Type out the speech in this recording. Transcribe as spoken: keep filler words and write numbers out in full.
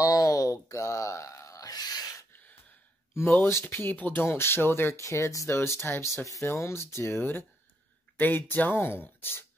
Oh, gosh. Most people don't show their kids those types of films, dude. They don't.